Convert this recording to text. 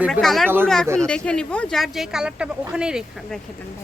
আমরা কালারগুলো এখন দেখে নিব, যার যে কালারটা ওখানেই রেখে দেন।